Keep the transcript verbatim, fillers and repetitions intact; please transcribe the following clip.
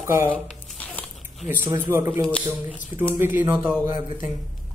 आपका इंस्ट्रूमेंट्स भी ऑटोक्लेव होते होंगे, स्पिटून भी क्लीन होता होगा, एवरीथिंग।